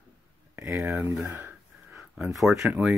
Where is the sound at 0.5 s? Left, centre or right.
Right.